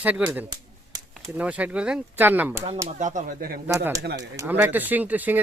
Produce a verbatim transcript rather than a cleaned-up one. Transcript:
Side করে দেন, তিন number side করে দেন। চার নাম্বার। চার নাম্বার দাতাল ভাই, দেখেন। দাতাল। দেখেন আগে। আমরা একটা সিং সিং।